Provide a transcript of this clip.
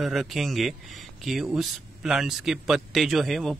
रखेंगे कि उस प्लांट्स के पत्ते जो है वो।